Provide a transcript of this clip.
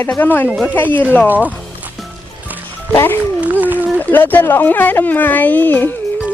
แต่ก็หน่อยหนูก็แค่ยืนรอ ไป เราจะร้องไห้ทำไม?